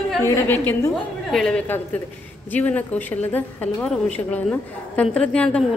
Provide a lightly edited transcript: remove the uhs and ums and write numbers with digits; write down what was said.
ನೀಡಬೇಕೆಂದು ಹೇಳಬೇಕಾಗುತ್ತದೆ. ಜೀವನ ಕೌಶಲ್ಯದ ಹಲವಾರು ಅಂಶಗಳನ್ನು ತಂತ್ರಜ್ಞಾನದ ಮೂಲಕ.